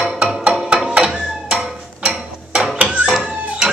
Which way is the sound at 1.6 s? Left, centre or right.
Centre.